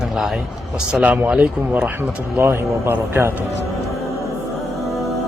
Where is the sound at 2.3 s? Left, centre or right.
Right.